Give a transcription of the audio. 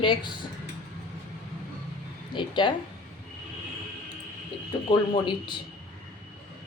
Flakes, এটা একটু গোলমরিচ।